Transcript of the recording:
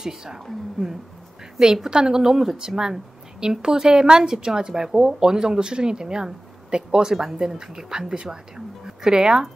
수 있어요. 근데 인풋하는 건 너무 좋지만 인풋에만 집중하지 말고 어느 정도 수준이 되면 내 것을 만드는 단계가 반드시 와야 돼요. 그래야.